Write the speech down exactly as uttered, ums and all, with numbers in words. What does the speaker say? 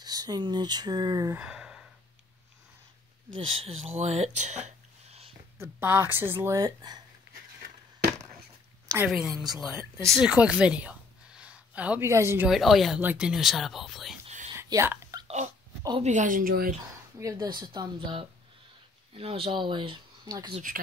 Signature. This is lit. The box is lit. Everything's lit. This is a quick video. I hope you guys enjoyed. Oh yeah, like the new setup, hopefully. Yeah, I hope you guys enjoyed. Give this a thumbs up. And as always, like and subscribe.